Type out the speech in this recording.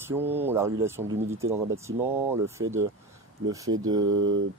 La régulation de l'humidité dans un bâtiment, le fait de